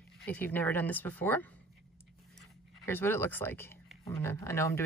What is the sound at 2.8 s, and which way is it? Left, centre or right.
Speech, centre.